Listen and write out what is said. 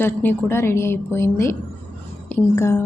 చట్నీ కూడా రెడీ అయిపోయింది. ఇంకా.